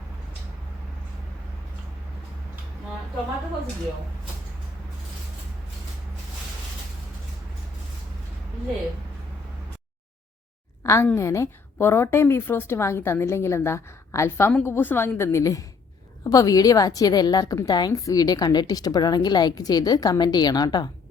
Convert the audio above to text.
Tomato sauce ഇല്ലയോ? ഇല്ലേ? അങ്ങനെ പൊറോട്ടയും ബീഫ് റോസ്റ്റും വാങ്ങി തന്നില്ലെങ്കിൽ എന്താ, അൽഫാമും കുബൂസും വാങ്ങി തന്നില്ലേ? അപ്പോൾ വീഡിയോ വാച്ച് ചെയ്ത എല്ലാവർക്കും thanks. Video കണ്ടിട്ട് ഇഷ്ടപ്പെടുകയാണെങ്കിൽ ലൈക്ക് ചെയ്ത് കമൻറ്റ് ചെയ്യണം കേട്ടോ.